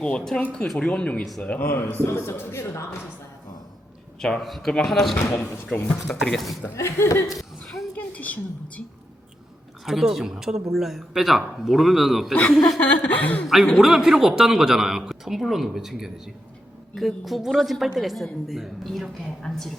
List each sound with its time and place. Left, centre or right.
0.0 s speech: centre
1.6 s a man's voice: left
4.2 s speech: centre
5.7 s chuckle: left
6.2 s speech: centre
6.7 s speech: left
7.3 s a sound: centre
7.9 s a sound: left
9.8 s speech: centre
12.3 s chuckle: centre
13.7 s speech: centre